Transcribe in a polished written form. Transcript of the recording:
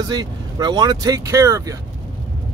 But I want to take care of you.